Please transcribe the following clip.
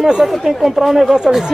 Mas só que eu tenho que comprar um negócio ali.